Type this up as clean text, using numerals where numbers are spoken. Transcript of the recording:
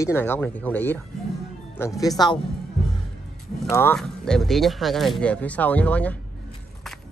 Cái này góc này thì không để ý đâu. Đằng phía sau. Đó, đây một tí nhé, hai cái này thì để phía sau nhé các bác nhé.